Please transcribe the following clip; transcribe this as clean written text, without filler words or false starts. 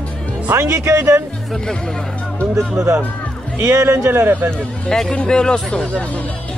Hangi köyden? Fındıklı'dan. Fındıklı'dan. İyi eğlenceler efendim. Her gün böyle olsun.